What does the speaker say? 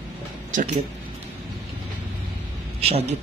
Sakit. Syagit.